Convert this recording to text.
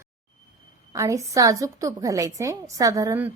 आणि साजूक तूप घालायचे. साधारण.